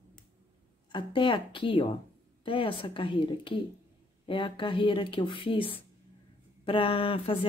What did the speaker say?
Até aqui, ó, até essa carreira aqui, é a carreira que eu fiz pra fazer.